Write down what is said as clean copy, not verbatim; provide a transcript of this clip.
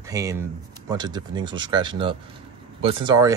Paint, a bunch of different things were scratching up. But since I already